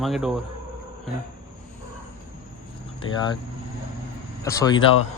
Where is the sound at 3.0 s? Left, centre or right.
Centre.